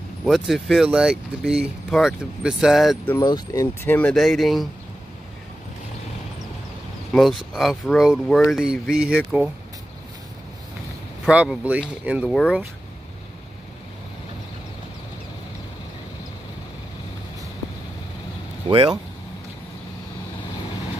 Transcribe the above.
What's it feel like to be parked beside the most intimidating, most off-road worthy vehicle probably in the world? Well,